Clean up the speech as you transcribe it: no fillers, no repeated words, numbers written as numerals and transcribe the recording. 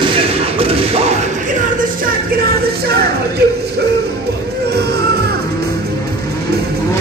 Get out of the shot! Get out of the shot! Get out of the shot! You too!